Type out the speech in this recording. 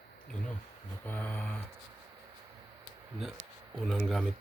Ano, unang gamit.